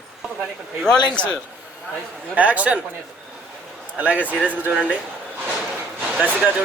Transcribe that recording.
Rolling sir. Action. అలాగే సీరియస్గా చూడండి, కసిగా చూడండి.